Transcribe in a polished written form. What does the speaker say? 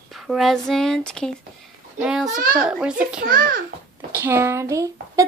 Present. And I also put, where's the candy? The candy. But